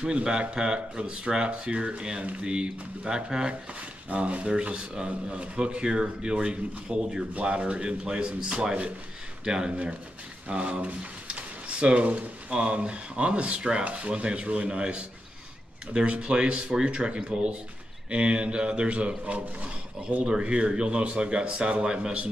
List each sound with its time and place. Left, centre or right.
0.0 s speech: right
4.1 s speech: right
9.4 s speech: centre
10.5 s speech: right
20.2 s speech: right